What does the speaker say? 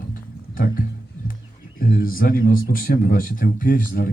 Tak. Zanim rozpoczniemy właśnie tę pieśń z.